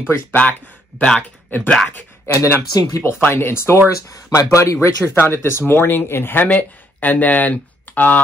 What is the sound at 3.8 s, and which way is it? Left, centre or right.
Speech, left.